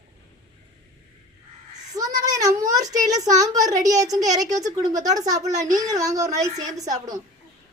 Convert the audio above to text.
சொந்தங்களே, நம்ம ஊர் ஸ்டைலில் சாம்பார் ரெடி ஆயிடுச்சுங்க. இறக்கி வச்சு குடும்பத்தோட சாப்பிடலாம். நீங்கள் வாங்க, ஒரு நாளைக்கு சேர்ந்து சாப்பிடுவோம்.